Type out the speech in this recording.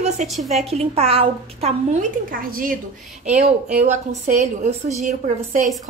Se você tiver que limpar algo que tá muito encardido, eu aconselho, eu sugiro pra vocês.